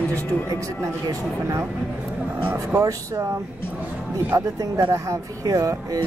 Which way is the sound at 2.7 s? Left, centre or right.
Right.